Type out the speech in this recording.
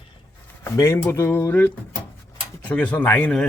메인보드를 쪽에서 라인을